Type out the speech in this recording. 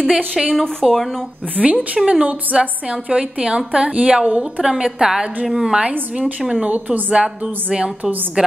E deixei no forno 20 minutos a 180 e a outra metade mais 20 minutos a 200 graus.